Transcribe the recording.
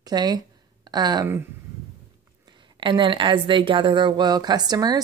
Okay. And then as they gather their loyal customers,